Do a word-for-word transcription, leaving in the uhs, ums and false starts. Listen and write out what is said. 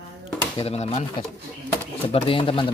Oke teman-teman, seperti ini teman-teman.